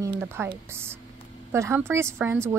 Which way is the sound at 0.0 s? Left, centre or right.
Centre.